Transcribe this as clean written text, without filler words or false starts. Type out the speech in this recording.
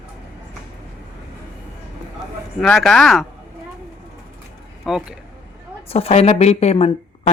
நல்லாக்கா? Okay. So ஃபைனலாக bill payment.